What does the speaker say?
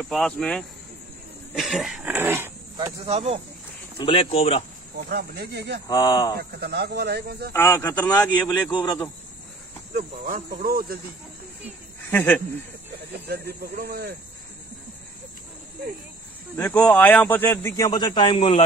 पास में कैसे साहब हो? Black cobra. Cobra black ही है क्या? हाँ। खतरनाक वाला है कौन सा? हाँ खतरनाक ही है ब्लैक कोबरा तो। भगवान पकड़ो जल्दी। जल्दी पकड़ो। मैं देखो आया पचे दिखिया पचे टाइम कौन।